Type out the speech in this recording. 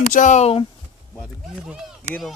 Joe. About to get him. Get him.